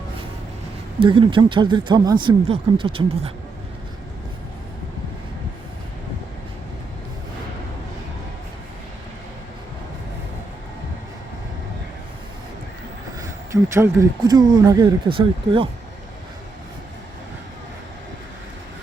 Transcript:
여기는 경찰들이 더 많습니다. 검찰청보다. 경찰들이 꾸준하게 이렇게 서 있고요.